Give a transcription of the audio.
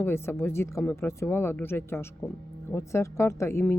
Бо з дітками працювала дуже тяжко. Оце ж карта і мені.